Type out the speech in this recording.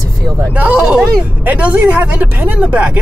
To feel that good, No, it doesn't even have independent in the back.